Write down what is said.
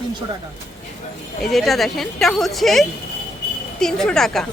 300 টাকা। এই যে এটা দেখেন, এটা হচ্ছে 300 টাকা।